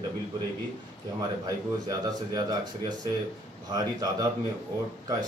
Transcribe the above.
दबीरपुरे की कि हमारे भाई को ज़्यादा से ज़्यादा अक्सरियत से भारी तादाद में वोट का।